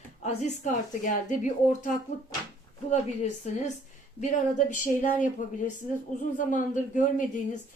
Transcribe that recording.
Aziz kartı geldi. Bir ortaklık bulabilirsiniz. Bir arada bir şeyler yapabilirsiniz. Uzun zamandır görmediğiniz